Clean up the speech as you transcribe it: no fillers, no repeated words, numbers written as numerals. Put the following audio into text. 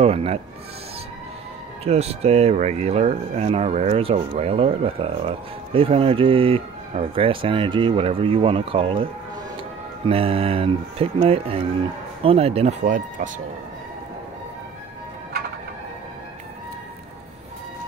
And that's just a regular, and our rare is a Wailord with a leaf energy, or grass energy, whatever you want to call it. And then Pignite and unidentified fossil.